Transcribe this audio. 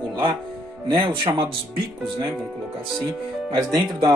Lá, né, os chamados bicos, né, vamos colocar assim, mas dentro da